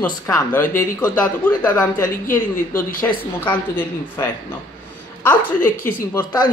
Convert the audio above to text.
Scandalo ed è ricordato pure da Dante Alighieri nel 12° canto dell'Inferno. Altre due chiese importanti.